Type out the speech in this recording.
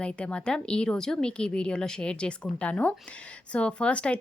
అయితే మాత్రం ఈరోజు మీకు ఈ వీడియోలో షేర్ చేసుకుంటాను. సో ఫస్ట్ అయితే